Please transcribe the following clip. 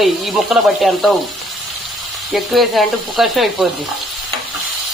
ఈ ముక్కలు బట్టి అంత ఎక్కువ వేసామంటే ఉప్పు కషం అయిపోద్ది.